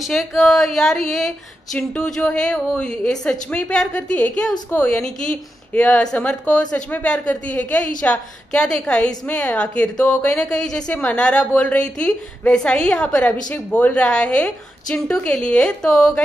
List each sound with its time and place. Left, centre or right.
0.1 s a woman's voice: centre